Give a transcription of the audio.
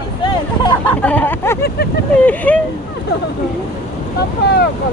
Tampoco.